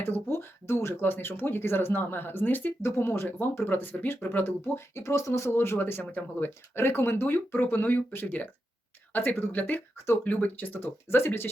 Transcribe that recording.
Лупу, дуже класний шампунь, який зараз на мега знижці, допоможе вам прибрати свербіж, прибрати лупу і просто насолоджуватися миттям голови. Рекомендую, пропоную, пиши в Директ. А цей продукт для тих, хто любить чистоту. Засіб для